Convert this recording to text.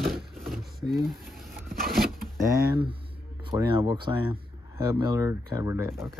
Let's see. And 49 Volkswagen Hebmüller Cabriolet. Okay.